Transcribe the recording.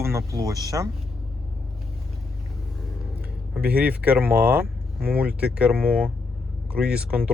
Повна площа. Обігрів керма, мультикермо, круїз контроль.